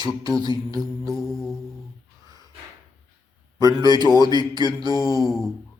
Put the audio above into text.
ചുട്ടു തിന്നുന്നു. പെണ്ണ് ചോദിക്കുന്നു.